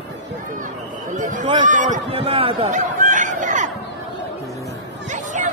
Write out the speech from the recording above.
Только вот не надо!